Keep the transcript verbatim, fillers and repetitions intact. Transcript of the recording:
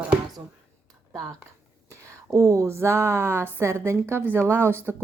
Разу. Так. О, за серденька взяла ось таку.